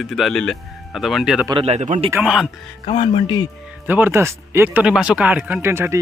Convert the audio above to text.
स्थितीत आलेले आहे. आता बंटी आता परत लायतं. बंटी, कमान कमान बंटी, जबरदस्त. एक तरी मासो काढ कंटेंटसाठी.